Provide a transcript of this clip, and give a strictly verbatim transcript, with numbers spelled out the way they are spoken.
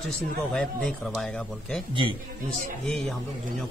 को गायब नहीं करवाएगा बोल के जी। ये ये हम लोग।